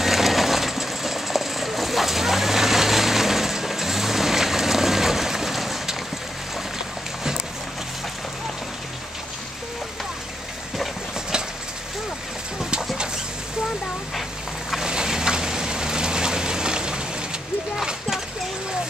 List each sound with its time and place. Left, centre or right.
0.0 s sewing machine: centre
14.9 s vehicle: centre